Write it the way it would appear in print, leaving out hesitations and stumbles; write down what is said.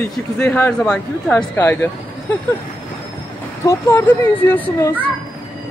İki Kuzey her zaman gibi ters kaydı. Toplarda mı yüzüyorsunuz?